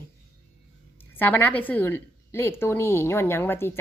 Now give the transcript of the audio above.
สาวบ้านนาไปซื้อเลขตัวนี้ย้อนหยังว่าติ